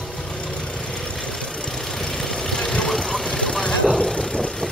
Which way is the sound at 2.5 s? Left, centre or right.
Left.